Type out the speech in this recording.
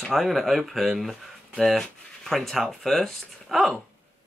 I'm going to open their printout first. Oh!